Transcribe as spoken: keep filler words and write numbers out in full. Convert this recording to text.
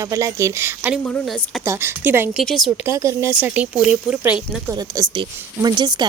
लागेल आणि म्हणूनच आता ती बँकेची सुटका करण्यासाठी पुरेपूर प्रयत्न करत असते. म्हणजेच काय?